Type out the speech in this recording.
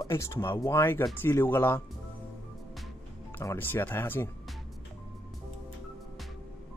X 同埋 Y 嘅資料噶啦。我哋試下睇下先。